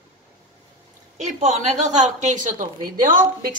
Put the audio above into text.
Λοιπόν, εδώ θα κλείσω το βίντεο. Μην